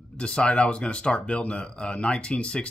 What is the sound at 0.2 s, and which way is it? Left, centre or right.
A man's voice, centre.